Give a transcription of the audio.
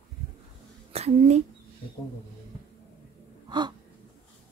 갔니? 내 건가 보네. 헉!